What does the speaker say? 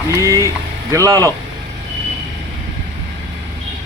ఈ జిల్లాలో.